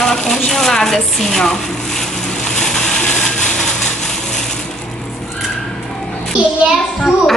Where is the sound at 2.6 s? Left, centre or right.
Centre.